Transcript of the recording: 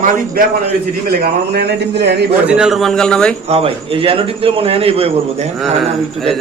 মাদি ব্যাগ বানাই হয়েছে ডিমে লেগে, আমার মনে হয় ডিম দিলে এনে অরিজিনাল রোমান গাল না ভাই? হ্যাঁ ভাই, এই যে এনো ডিম দিলে মনে হয় এনে বয়ে পড়বো, দেখেন। আমি একটু।